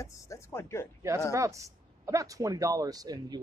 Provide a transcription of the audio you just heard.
That's quite good. Yeah, that's about $20 in